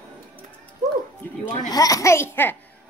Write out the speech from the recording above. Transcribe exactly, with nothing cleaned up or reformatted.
Whew, you want it? Yeah.